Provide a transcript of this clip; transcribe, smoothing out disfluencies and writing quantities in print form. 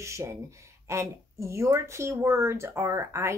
And your keywords are I